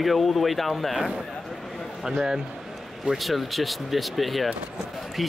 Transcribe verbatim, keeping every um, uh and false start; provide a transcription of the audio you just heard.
We go all the way down there, and then we're to just this bit here. Peace.